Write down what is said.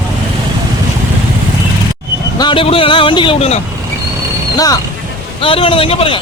நான் அப்படியே கொடுங்க அண்ணா, வண்டிக்குள்ள கொடுங்கண்ணா. அண்ணா, நான் அறிவானது எங்கே பாருங்க.